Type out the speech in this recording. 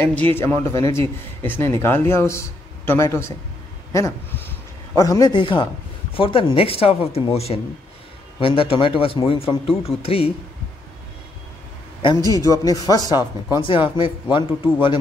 mgh amount of energy इसने निकाल लिया उस टोमेटो से, है ना। और हमने देखा for the next half of the motion when the tomato was moving from 2 to 3, mg जो अपने फर्स्ट हाफ में, कौन से हाफ में, 1 to 2 वाले।